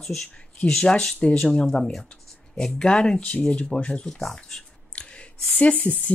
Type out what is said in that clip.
Que já estejam em andamento. É garantia de bons resultados. Se esse